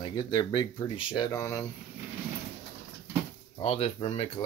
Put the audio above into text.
They get their big pretty shed on them. All this vermiculite.